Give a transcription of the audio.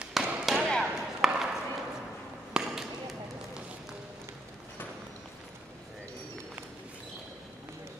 Side out.